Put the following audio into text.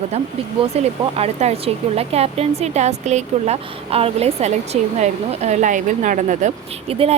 സ്വാഗതം. ബിഗ് ബോസിൽ ഇപ്പോൾ അടുത്ത ആഴ്ചയ്ക്കുള്ള ക്യാപ്റ്റൻസി ടാസ്കിലേക്കുള്ള ആളുകളെ സെലക്ട് ചെയ്യുന്നതായിരുന്നു ലൈവിൽ നടന്നത്. ഇതിലായി.